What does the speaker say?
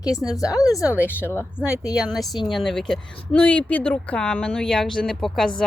Якийсь не, але залишила. Знаєте, я насіння не викидала. Ну і під руками, ну як же не показати.